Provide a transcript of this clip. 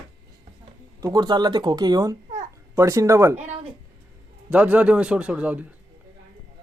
तू कुठं चालला ते खोके घेऊन? पडशील डबल. जाऊ दे, जाऊ दे, सोड सोड, जाऊ दे.